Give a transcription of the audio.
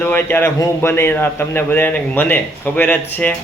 હોય ત્યારે હું બને આ તમને બધાને મને ખબર જ છે.